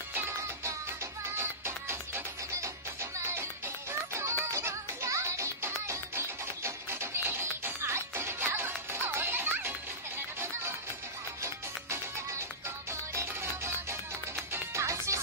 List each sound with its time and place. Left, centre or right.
1.3 s music: right
11.4 s music: right